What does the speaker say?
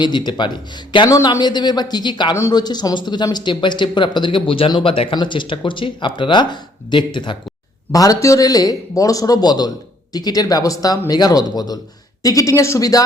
দিতে পারে। কেন নামিয়ে দেবে বা কী কী কারণ রয়েছে, সমস্ত কিছু আমি step by step করে আপনাদেরকে বোঝানো বা দেখানোর চেষ্টা করছি, আপনারা দেখতে থাকুন। ভারতীয় রেলে বড়সড় বদল, টিকিটের ব্যবস্থা মেগা রদবদল, টিকিটিংয়ের সুবিধা।